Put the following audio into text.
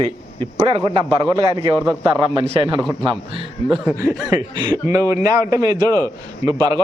ఇప్పుడే అనుకుంటున్నాం బరగొడ్లు ఆయనకి ఎవరు దొరుకుతారా మనిషి అని అనుకుంటున్నాం. నువ్వు ఉన్నావంటే మేము చూడు, నువ్వు.